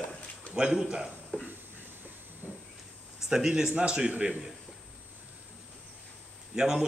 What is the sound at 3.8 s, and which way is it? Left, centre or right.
Speech, right.